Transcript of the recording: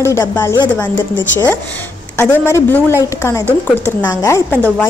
டப்பாலே அது வந்துருந்துச்சு. அதே மாதிரி ப்ளூ லைட்டுக்கான இதுவும் கொடுத்துருந்தாங்க. இப்போ இந்த